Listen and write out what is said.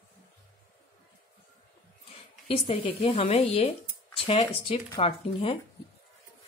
इस तरीके के हमें ये 6 स्ट्रिप काटनी है।